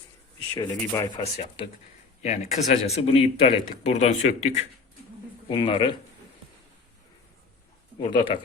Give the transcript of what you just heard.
Şöyle bir bypass yaptık. Yani kısacası bunu iptal ettik. Buradan söktük. Bunları burada tak.